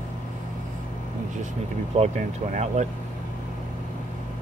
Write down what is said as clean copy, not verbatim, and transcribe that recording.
You just need to be plugged into an outlet.